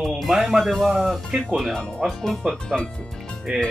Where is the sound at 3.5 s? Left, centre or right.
Centre.